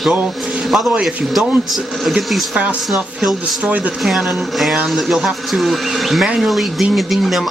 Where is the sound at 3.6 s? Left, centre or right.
Right.